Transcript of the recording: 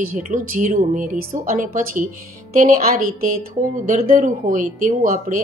જેટલું જીરું ઉમેરીશું અને પછી તેને આ રીતે થોડું દરદરું હોય તેવું આપણે.